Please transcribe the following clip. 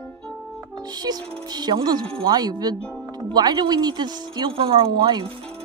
She's Sheldon's wife. Why do we need to steal from our wife?